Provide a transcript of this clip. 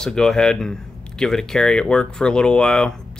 So go ahead and give it a carry at work for a little while.